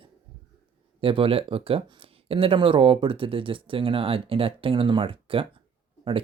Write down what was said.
ഇതേപോലെ വെക്കുക. എന്നിട്ട് നമ്മൾ റോപ്പ് എടുത്തിട്ട് ജസ്റ്റ് ഇങ്ങനെ അതിന്റെ അറ്റം ഇങ്ങനെ ഒന്ന് മടക്കുക.